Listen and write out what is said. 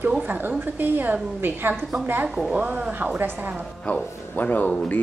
Chú phản ứng với cái việc ham thích bóng đá của Hậu ra sao? Hậu bắt đầu đi.